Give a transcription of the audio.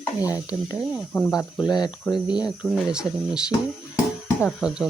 এই আইটেমটাই। এখন ভাতগুলো অ্যাড করে দিয়ে একটু নেড়ে চেড়ে মিশিয়ে তারপর জল।